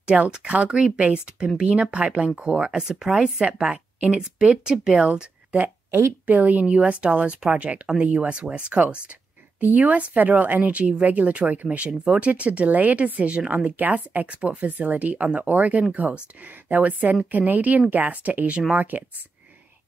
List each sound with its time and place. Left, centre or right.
0.0 s speech: right
5.9 s a woman's voice: right
6.3 s a woman's voice: right